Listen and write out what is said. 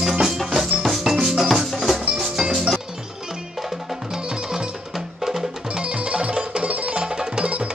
(no speech)